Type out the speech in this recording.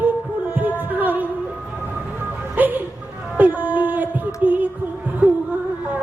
คุณพิชัย เป็นเมียที่ดีของผัว